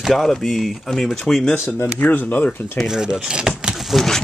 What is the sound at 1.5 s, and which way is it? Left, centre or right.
Speech, left.